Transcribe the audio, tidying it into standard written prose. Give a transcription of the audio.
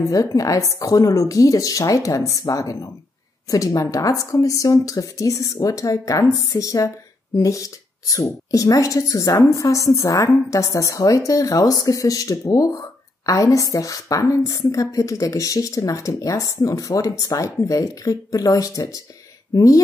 Wirken als Chronologie des Scheiterns wahrgenommen. Für die Mandatskommission trifft dieses Urteil ganz sicher nicht zu. Ich möchte zusammenfassend sagen, dass das heute rausgefischte Buch eines der spannendsten Kapitel der Geschichte nach dem Ersten und vor dem Zweiten Weltkrieg beleuchtet. Mir